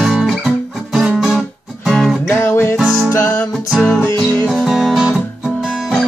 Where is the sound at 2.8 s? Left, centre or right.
Right.